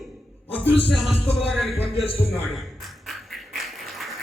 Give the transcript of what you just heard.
అదృశ్య హస్తంలాగా ఆయన పనిచేస్తున్నాడు.